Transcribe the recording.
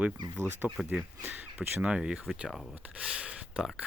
В листопаді починаю їх витягувати. Так.